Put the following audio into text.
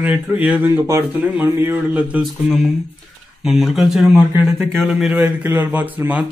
రేట్లు ఏ విధంగా పాడుతున్నాయి మనం ఈ వీడియోలో తెలుసుకుందాము. మన ములకలచెరువు మార్కెట్ అయితే కేవలం 25 కిలోల బాక్సులు మాత్రమే.